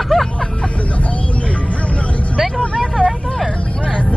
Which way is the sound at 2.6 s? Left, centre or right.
Left.